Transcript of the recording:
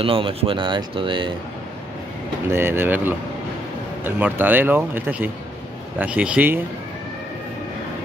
No me suena esto de verlo. El mortadelo, este sí. La Sisi.